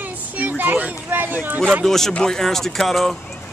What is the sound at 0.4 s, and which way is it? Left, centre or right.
A child's voice, right.